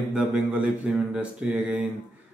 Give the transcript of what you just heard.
The Bengali film industry again.